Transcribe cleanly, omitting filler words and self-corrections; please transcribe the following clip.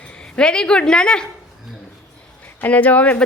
Very good નાના. અને જો હવે.